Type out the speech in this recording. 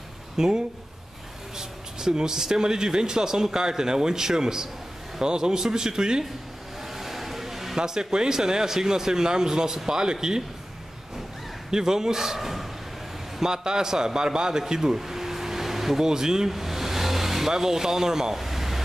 no sistema ali de ventilação do cárter, né, o antichamas. Então nós vamos substituir na sequência, né, assim que nós terminarmos o nosso palio aqui, e vamos matar essa barbada aqui do golzinho, vai voltar ao normal.